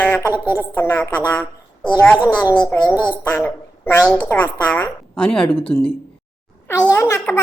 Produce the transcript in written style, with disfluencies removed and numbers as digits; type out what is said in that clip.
ఆకలి తీరుస్తున్నావు కదా, ఈ రోజు నేను నీకు విందు ఇస్తాను, మా ఇంటికి వస్తావా? అని అడుగుతుంది. అయ్యో నక్క.